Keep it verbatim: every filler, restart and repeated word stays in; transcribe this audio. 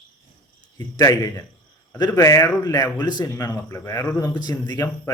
ഹിറ്റായി കഴിഞ്ഞാൽ അതൊരു വേറൊരു ലെവൽ സിനിമയാണ് മക്കളെ. വേറൊരു നമുക്ക് ചിന്തിക്കാൻ.